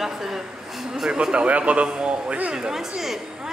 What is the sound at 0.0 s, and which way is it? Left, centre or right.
A man's voice, centre.